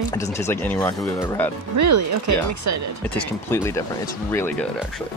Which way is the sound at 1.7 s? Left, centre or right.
Right.